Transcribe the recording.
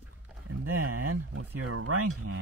And then with your right